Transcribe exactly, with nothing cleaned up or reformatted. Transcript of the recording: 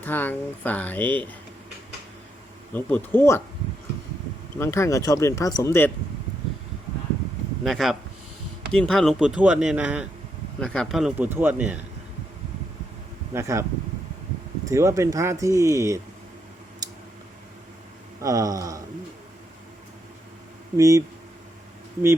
ทางสาย หลวงปู่ทวด บางท่านก็ชอบเรียนพระสมเด็จ นะครับ ยิ่งพระหลวงปู่ทวดเนี่ยนะฮะ นะครับ พระหลวงปู่ทวดเนี่ย นะครับ ถือว่าเป็นพระที่ เอ่อ มี มี